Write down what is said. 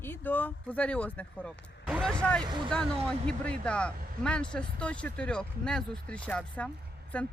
І до фузаріозних хвороб. Урожай у даного гібрида менше 104 не зустрічався.